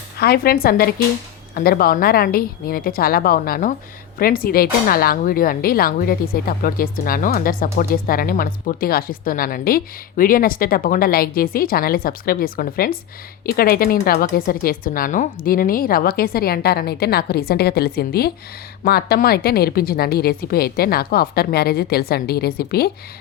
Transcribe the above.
Hi friends, అందరికీ అందరు బాగున్నారా అండి? నేనైతే చాలా బాగున్నాను ఫ్రెండ్స్. ఇదైతే నా లాంగ్ వీడియో అండి. లాంగ్ వీడియో తీసి అయితే అప్లోడ్ చేస్తున్నాను. అందరు సపోర్ట్ చేస్తారని మనస్ఫూర్తిగా ఆశిస్తున్నానండి. వీడియో నచ్చితే తప్పకుండా లైక్ చేసి ఛానల్ని సబ్స్క్రైబ్ చేసుకోండి ఫ్రెండ్స్. ఇక్కడైతే నేను రవ్వ కేసరి చేస్తున్నాను. దీనిని రవ్వ కేసరి అంటారని అయితే నాకు రీసెంట్గా తెలిసింది. మా అత్తమ్మ అయితే నేర్పించిందండి ఈ రెసిపీ అయితే. నాకు ఆఫ్టర్ మ్యారేజ్ తెలుసండి ఈ రెసిపీ.